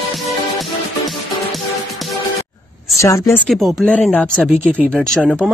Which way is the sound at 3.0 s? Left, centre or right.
Left.